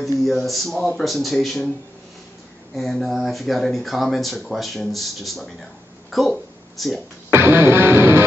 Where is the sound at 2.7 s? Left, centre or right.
Centre.